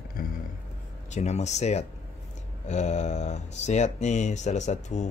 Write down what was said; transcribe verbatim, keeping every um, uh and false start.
Uh, jenama Seat. Uh, Seat ni salah satu.